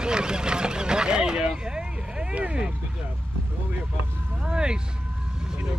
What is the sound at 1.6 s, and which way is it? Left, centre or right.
Vehicle, right.